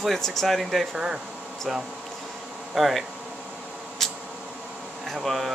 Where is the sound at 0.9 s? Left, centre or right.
Centre.